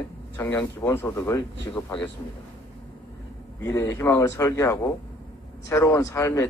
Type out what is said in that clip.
청년 기본소득을 지급하겠습니다. 미래의 희망을 설계하고 새로운 삶의